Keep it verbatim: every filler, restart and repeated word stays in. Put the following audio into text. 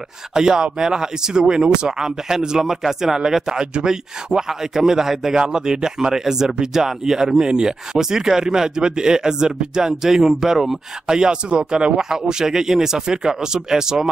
Ayaa meelaha ay sida weyn ugu soo caanbaxeen, islamarkaasina laga tacajubay, waxa ay ka mid ahay dagaaladii dhex maray Azerbaijan iyo Armenia. Wasiirka arrimaha dibadda ee Azerbaijan Jeyhun Bayramov ayaa sidoo kale waxa uu sheegay in safiirka cusub ee Soomaaliya.